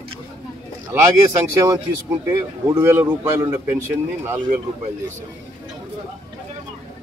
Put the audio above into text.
అలాగే సంక్షేమం తీసుకుంటే 3,000 రూపాయలు ఉన్న పెన్షన్ని 4,000 రూపాయలు చేశాం.